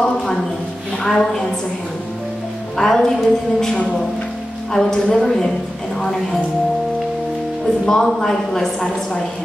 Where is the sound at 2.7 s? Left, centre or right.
Centre.